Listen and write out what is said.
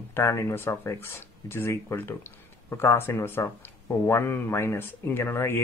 Tan inverse of x, which is equal to இப்போ cos inverse of இப்போ 1 minus இங்கே என்னன்னா.